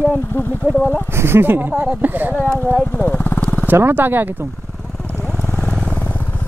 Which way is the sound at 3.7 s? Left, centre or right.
Right.